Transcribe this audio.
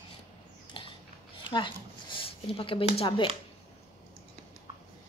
Nah, ini pakai ben cabe.